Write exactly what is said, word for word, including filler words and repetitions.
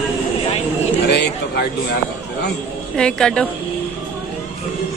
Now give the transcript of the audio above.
अरे एक तो काट दूं यार कम से कम। एक काटो।